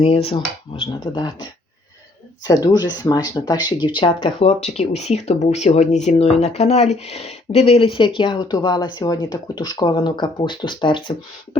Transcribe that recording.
Знизу можна додати. Це дуже смачно. Так що, дівчатка, хлопчики, усі, хто був сьогодні зі мною на каналі, дивилися, як я готувала сьогодні таку тушковану капусту з перцем.